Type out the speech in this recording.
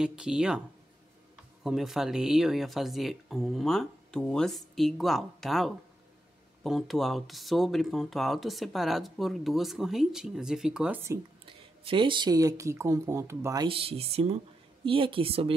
Aqui, ó, como eu falei, eu ia fazer uma, duas, igual, tá? Ó, ponto alto sobre ponto alto, separado por duas correntinhas, e ficou assim. Fechei aqui com ponto baixíssimo, e aqui sobre